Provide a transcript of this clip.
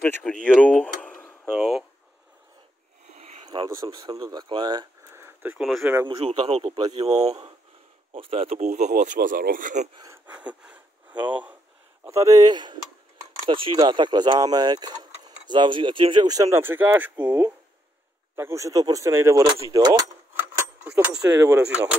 Smyčku díru, jo. Ale to jsem to takhle. Teď už vím, jak můžu utáhnout to pletivo. Ostatně to budu utahovat třeba za rok. Jo. A tady stačí dát takhle zámek, zavřít. A tím, že už jsem dám překážku, tak už se to prostě nejde otevřít, jo. Už to prostě nejde otevřít nahoru.